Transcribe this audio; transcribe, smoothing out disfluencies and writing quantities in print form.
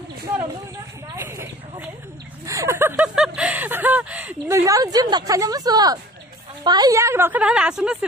Nwng aro gym da khaina musu. Pai yak rok khna aswk no se.